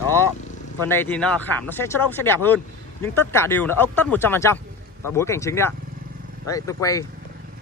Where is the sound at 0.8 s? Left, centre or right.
Centre.